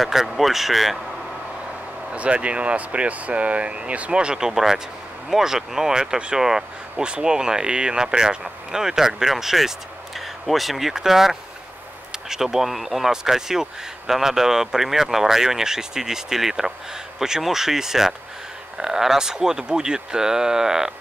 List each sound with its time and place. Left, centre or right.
0.0 s speech: centre
2.1 s speech: right; by 20.9 s centre